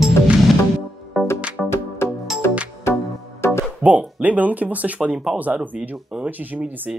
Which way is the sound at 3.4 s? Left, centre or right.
Left.